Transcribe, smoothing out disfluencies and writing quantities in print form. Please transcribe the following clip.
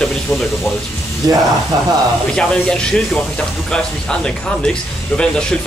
Da bin ich runtergerollt. Ja. Ich habe nämlich ein Schild gemacht. Ich dachte, du greifst mich an, dann kam nichts. Nur wenn das Schild